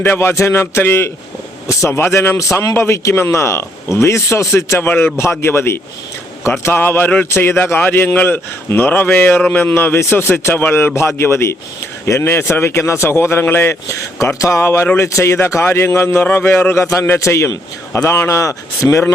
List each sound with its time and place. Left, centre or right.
0.0 s a man's voice: left
4.9 s speech: left
13.8 s a man's voice: left